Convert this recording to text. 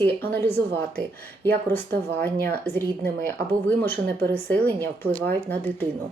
Аналізувати, як розставання з рідними або вимушене переселення впливають на дитину.